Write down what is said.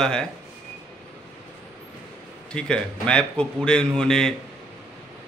है, ठीक है। मैप को पूरे उन्होंने।